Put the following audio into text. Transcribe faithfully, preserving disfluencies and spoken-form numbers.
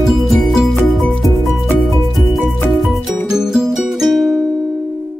(no speech)